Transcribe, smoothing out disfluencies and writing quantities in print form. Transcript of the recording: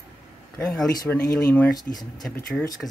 Okay, at least for an Alienware, it's decent temperatures, because